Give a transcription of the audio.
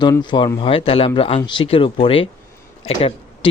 Form হয়, তাহলে আমরা আংশিকের উপরে একটা।